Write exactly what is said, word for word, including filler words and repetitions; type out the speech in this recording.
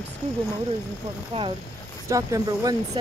Scougall Motors in Fort Macleod. Stock number one seven.